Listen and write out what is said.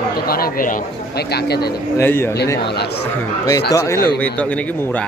Tukane piro? Kowe kaget itu. Lah iya, ngene. 15. Wedok ini lho, wedok ngene iki murah.